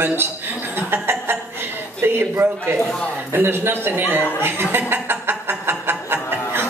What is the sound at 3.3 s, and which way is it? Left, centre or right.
Speech, right.